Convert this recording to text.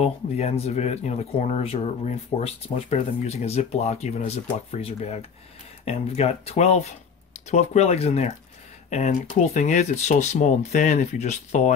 The ends of it, you know, the corners are reinforced. It's much better than using a Ziploc, even a Ziploc freezer bag. And we've got 12 quail eggs in there. And the cool thing is, it's so small and thin, if you just thaw it